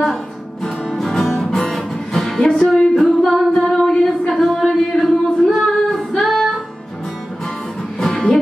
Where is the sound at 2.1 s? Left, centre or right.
Centre.